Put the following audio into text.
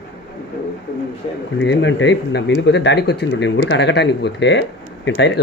ఇప్పుడు కొన్ని విషయాలు. కొన్ని ఏమంటే ఇప్పుడు నా మీద పోతే దాడికి వచ్చిండ్రు. నేను ఊరికి అడగటానికి పోతే నేను టైర్.